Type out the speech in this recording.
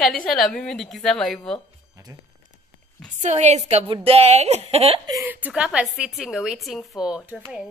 Kanisha na mimi nikisema hivyo. Ate? So here is Kabudeng. Tuko hapa sitting, we're waiting for, tunafanya.